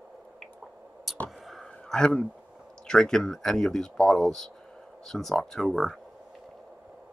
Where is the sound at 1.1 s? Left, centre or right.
Centre.